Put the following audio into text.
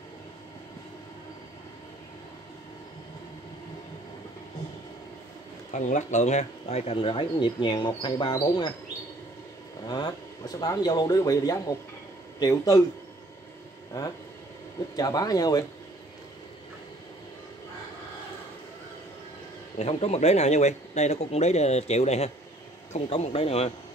Thân lắc lượng ha, tay cành rải cũng nhịp nhàng 1 2 3 4 ha. Đó, mã số 8 giao lưu đến quý vị là giá 1,4 triệu. Đó, nít chà bá nha quý vị. Này không trống mặt đế nào nha quý vị. Đây nó có con đế triệu này ha. Không trống mặt đế nào ha.